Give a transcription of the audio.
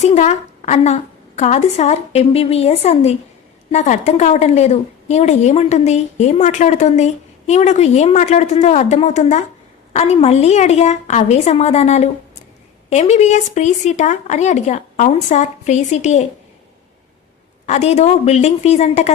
నర్సింగా అన్నా. కాదు sir, MBBS అంది. నాకు అర్థం కావటం లేదు. ఈవిడ ఏమంటుంది, ఏం మాట్లాడుతుంది, ఈవిడకు ఏం మాట్లాడుతుందో అర్థమవుతుందా అని మళ్ళీ అడిగా. అవే సమాధానాలు. ఎంబీబీఎస్ ఫ్రీ సీటా అని అడిగా. అవును సార్, ఫ్రీ సీటే. అదేదో బిల్డింగ్ ఫీజు అంట.